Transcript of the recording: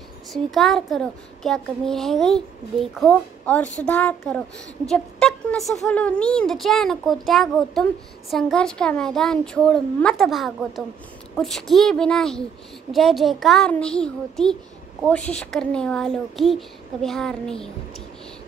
स्वीकार करो, क्या कमी रह गई देखो और सुधार करो। जब तक न सफल हो नींद चैन को त्यागो तुम, संघर्ष का मैदान छोड़ मत भागो तुम। कुछ किए बिना ही जय जयकार नहीं होती, कोशिश करने वालों की कभी हार नहीं होती।